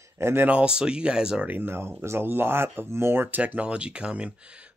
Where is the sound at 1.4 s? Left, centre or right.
Right.